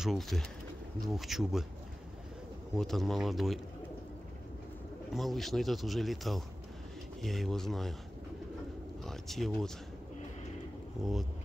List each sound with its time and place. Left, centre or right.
0.0 s a man's voice: centre
2.7 s a man's voice: centre
5.1 s a man's voice: centre
9.0 s speech: centre
11.0 s a man's voice: centre